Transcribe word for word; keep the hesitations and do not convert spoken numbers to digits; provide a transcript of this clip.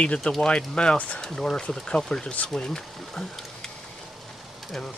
Needed the wide mouth in order for the coupler to swing. And